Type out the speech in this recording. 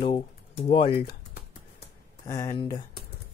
Hello world, and